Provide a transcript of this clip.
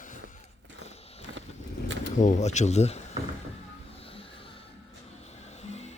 Oo, açıldı.